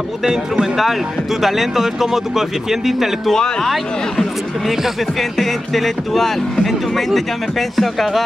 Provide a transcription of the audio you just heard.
Puta instrumental, tu talento es como tu coeficiente intelectual. Ay, mi coeficiente intelectual, en tu mente yo me pienso cagar.